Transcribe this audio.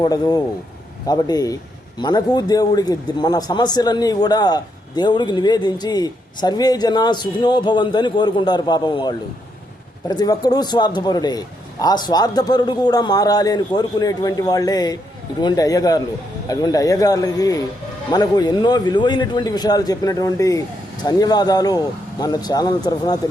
కూడదు. కాబట్టి మనకు దేవుడికి మన సమస్యలన్నీ కూడా దేవుడికి నివేదించి సర్వే జన సుఖినోభవంతని కోరుకుంటారు పాపం వాళ్ళు. ప్రతి ఒక్కడూ స్వార్థపరుడే. ఆ స్వార్థపరుడు కూడా మారాలి అని కోరుకునేటువంటి వాళ్ళే ఇటువంటి అయ్యగారులు. అటువంటి అయ్యగారులకి మనకు ఎన్నో విలువైనటువంటి విషయాలు చెప్పినటువంటి ధన్యవాదాలు మన ఛానల్ తరఫున.